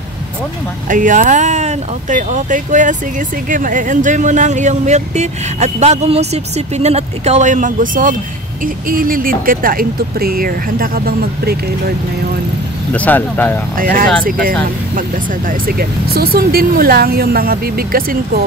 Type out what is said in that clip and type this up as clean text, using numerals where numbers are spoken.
Oo naman. Ayan. Okay, kuya. Sige, sige. Ma-enjoy mo na ang iyong milk tea. At bago mo sipsipin yan at ikaw ay mabusog, ili-lead kita into prayer. Handa ka bang mag-pray kay Lord ngayon? Dasal tayo. Dasal, Ayan, sige. Dasal. Magdasal tayo. Sige. Susundin mo lang yung mga bibigkasin ko.